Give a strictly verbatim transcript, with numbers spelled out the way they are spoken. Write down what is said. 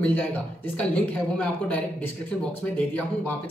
मिल जाएगा, जिसका लिंक है वो मैं आपको direct description box में दे दिया हूँ, वहां पे।